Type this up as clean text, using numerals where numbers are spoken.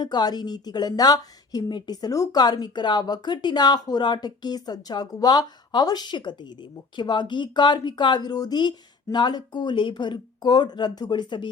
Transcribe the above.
ನೀತಿಗಳನ್ನು ಹಿಮ್ಮೆಟ್ಟಿಸಲು ಕಾರ್ಮಿಕರ ಒಗ್ಗಟ್ಟಿನ ಹೋರಾಟಕ್ಕೆ ಸಜ್ಜಾಗುವ ಅವಶ್ಯಕತೆ ಇದೆ. ಮುಖ್ಯವಾಗಿ ಕಾರ್ಮಿಕ ವಿರೋಧಿ 4 ಲೇಬರ್ ಕೋಡ್ ರದ್ದುಗೊಳಿಸಬೇಕು.